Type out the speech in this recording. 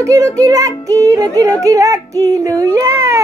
Looky, looky, lucky, looky, looky, lucky, Lou, yeah.